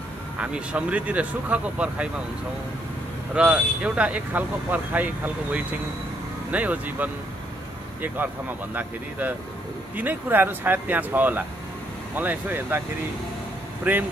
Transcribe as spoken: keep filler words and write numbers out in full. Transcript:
हामी समृद्धि र सुखको पर्खाइमा हुन्छौँ र एउटा एक खालको पर्खाइ, एक खालको वेटिङ नै हो जीवन एक अर्थमा भन्दाखेरि। र तिनै कुराहरू सायद त्यहाँ छ होला। मलाई यसो हेर्दाखेरि प्रेम।